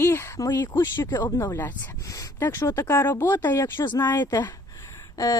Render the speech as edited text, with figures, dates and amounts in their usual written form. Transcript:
І мої кущики обновляться. Так що така робота, якщо знаєте.